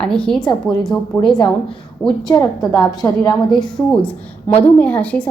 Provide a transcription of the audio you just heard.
आणि हीच अपुरी झोप पुढे जाऊन उच्च रक्तदाब, शरीरामध्ये सूज, मधुमेहाशी.